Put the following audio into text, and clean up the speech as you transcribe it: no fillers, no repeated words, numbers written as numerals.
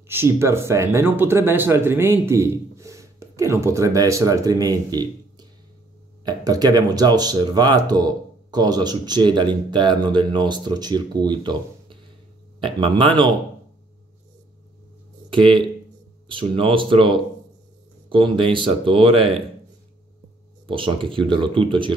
C per Fm. Non potrebbe essere altrimenti. Perché non potrebbe essere altrimenti? Perché abbiamo già osservato cosa succede all'interno del nostro circuito. Man mano che sul nostro condensatore, posso anche chiuderlo tutto il